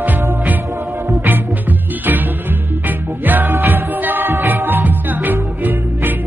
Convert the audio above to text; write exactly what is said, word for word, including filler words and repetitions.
Your satisfaction. Give me.